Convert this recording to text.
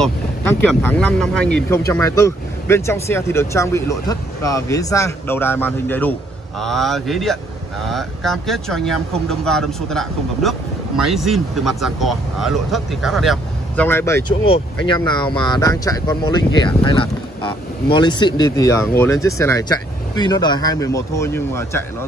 Đăng kiểm tháng 5 năm 2024. Bên trong xe thì được trang bị nội thất ghế da, đầu đài màn hình đầy đủ, ghế điện, cam kết cho anh em không đâm va đâm xô tai nạn, không ngập nước, máy zin từ mặt dàn cò, nội thất thì khá là đẹp. Dòng này 7 chỗ ngồi, anh em nào mà đang chạy con Morning rẻ hay là Morning xịn đi thì ngồi lên chiếc xe này chạy. Tuy nó đời 2011 thôi nhưng mà chạy nó